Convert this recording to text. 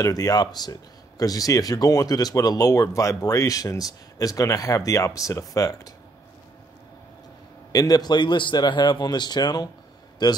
Of the opposite. Because you see, if you're going through this with a lowered vibrations, it's going to have the opposite effect. In the playlist that I have on this channel, there's